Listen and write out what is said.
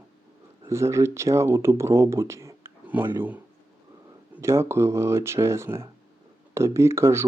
За життя у добробуті молю. Дякую величезне, тобі кажу.